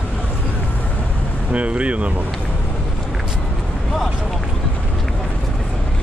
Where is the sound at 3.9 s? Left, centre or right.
Centre.